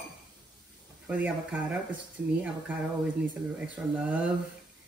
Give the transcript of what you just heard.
For the avocado, because to me, avocado always needs a little extra love.